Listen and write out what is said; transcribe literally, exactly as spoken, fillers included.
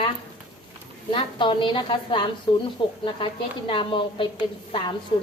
ณตอนนี้นะคะ สามศูนย์หก นะคะ เจ๊จินดามองไปเป็น สามศูนย์